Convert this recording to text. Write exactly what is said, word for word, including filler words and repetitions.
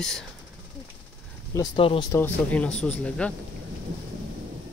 Lăstarul ăsta o să vină sus legat.